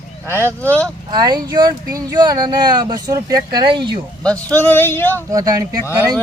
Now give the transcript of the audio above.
આયો તો? આઈ ગયો ને પીન ગયો અને 200 નું પેક કરાઈ ગયો. 200 નો લઈ ગયો? તો તાણી પેક કરાઈ.